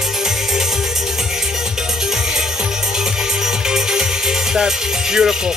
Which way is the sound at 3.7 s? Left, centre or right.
Centre.